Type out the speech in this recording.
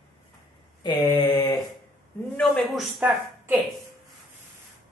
No me gusta que.